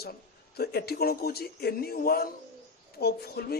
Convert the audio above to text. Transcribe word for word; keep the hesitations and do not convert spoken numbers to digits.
ତ ଏଠି କ'ଣ କହୁଛି? Any one of following.